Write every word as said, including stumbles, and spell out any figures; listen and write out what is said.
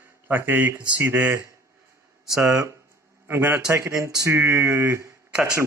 Like there, you can see there. So I'm gonna take it into clutch and